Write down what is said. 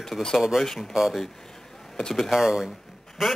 To the celebration party. It's a bit harrowing.